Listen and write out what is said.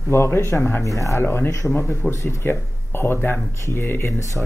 واقعش هم همینه. الان شما بپرسید که آدم کیه، انسان.